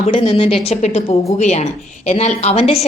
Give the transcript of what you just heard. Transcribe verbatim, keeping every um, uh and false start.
അവിടെ നിന്നും രക്ഷപ്പെട്ടു പോകുകയാണ്. എന്നാൽ അവന്റെ.